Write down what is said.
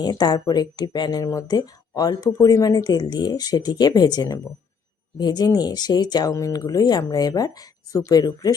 তারপর একটি প্যানের মধ্যে অল্প পরিমাণে তেল দিয়ে সেটিকে ভেজে নেব। ভেজে নিয়ে সেই চাউমিনগুলোই আমরা এবার স্যুপের উপরে।